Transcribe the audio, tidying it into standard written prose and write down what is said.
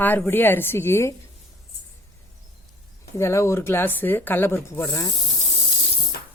6 படி அரிசிக்கு இதெல்லாம் ஒரு கிளாஸு கடலப்பருப்பு போடுறேன்.